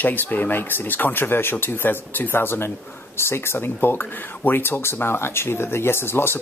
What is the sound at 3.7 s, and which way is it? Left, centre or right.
Speech, left.